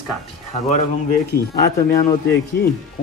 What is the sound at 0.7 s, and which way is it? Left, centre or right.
Speech, left.